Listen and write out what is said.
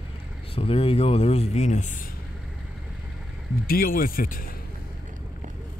So there you go, there's Venus. Deal with it.